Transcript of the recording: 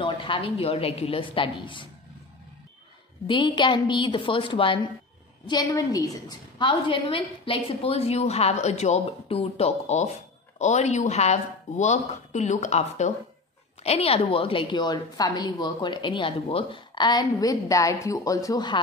Not having your regular studies. They can be the first one, genuine reasons. How genuine? Like suppose you have a job to talk of, or you have work to look after, any other work like your family work or any other work, and with that you also have